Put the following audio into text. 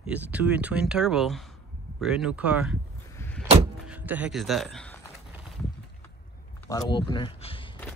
It's a 2 twin turbo. Brand new car. What the heck is that? Bottle opener.